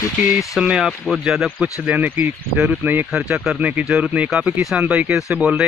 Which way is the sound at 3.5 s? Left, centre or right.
Centre.